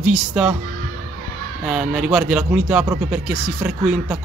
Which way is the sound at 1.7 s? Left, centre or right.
Centre.